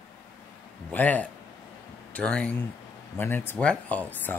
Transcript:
Wet during when it's wet outside.